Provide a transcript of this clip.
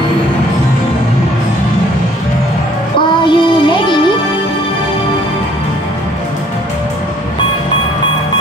Are you ready?